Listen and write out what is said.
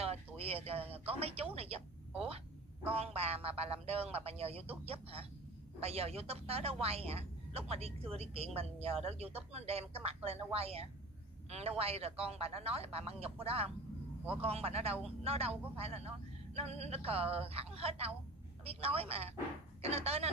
Tụi có mấy chú này giúp. Ủa, con bà mà bà làm đơn mà bà nhờ YouTube giúp hả? Bà giờ YouTube tới đó quay hả? Lúc mà đi thưa đi kiện mình nhờ đó YouTube nó đem cái mặt lên nó quay hả? Ừ, nó quay rồi con bà nó nói bà mang nhục của đó không? Ủa con bà nó đâu có phải là nó cờ hẳn hết đâu, nó biết nói mà. Cái nó tới nó.